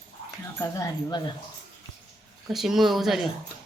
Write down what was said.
का झाली बघा. कशी मऊ झाली.